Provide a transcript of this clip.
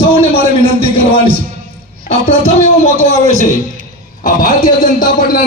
સૌને મારે વિનંતી કરવાની છે. આ પ્રથમ એવો મોકો આવે છે, આ ભારતીય જનતા પાર્ટીના.